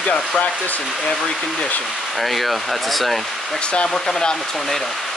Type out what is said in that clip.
You got to practice in every condition. There you go. That's insane. Next time we're coming out in a tornado.